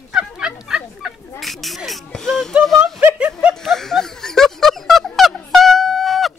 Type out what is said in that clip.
Não tô.